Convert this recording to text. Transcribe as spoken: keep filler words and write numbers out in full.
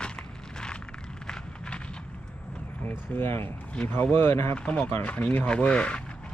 ห้องเครื่องมี power นะครับ ต้องบอกก่อนคันนี้มี power.